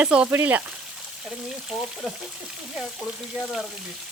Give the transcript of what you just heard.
സോപ്പിടില്ല. എടാ, നീ സോപ്പ് കുളിപ്പിക്കാന്ന് പറഞ്ഞില്ലേ?